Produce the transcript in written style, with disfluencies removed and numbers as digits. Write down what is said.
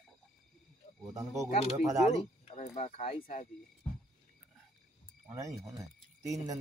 वो तनको गुरु है फदाली। अबे बा खाई शादी। नहीं होने 3 दिन।